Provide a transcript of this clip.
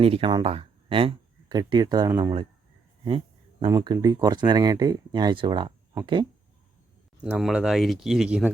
ഇരിക്കണണ്ടാ. കെട്ടിയിട്ടതാണ് നമ്മൾ. നമുക്കുണ്ട് കുറച്ച് നേരം കഴിഞ്ഞിട്ട് ഞാൻ അയച്ചു വിടാം. ഓക്കെ, നമ്മളിതാ ഇരിക്കുന്ന.